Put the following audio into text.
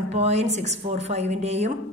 1.645-ന്റെയും.